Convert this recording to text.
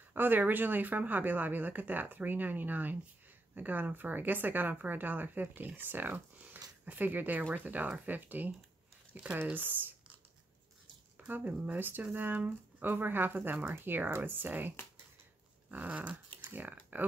Oh, they're originally from Hobby Lobby. Look at that, $3.99. I got them for, I guess I got them for $1.50. So I figured they were worth $1.50 because probably most of them, over half of them are here, I would say. Yeah,